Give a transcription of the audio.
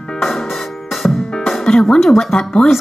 But I wonder what that boy's